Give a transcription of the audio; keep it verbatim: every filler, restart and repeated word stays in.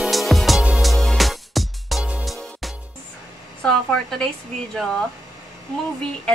So, for today's video, movie.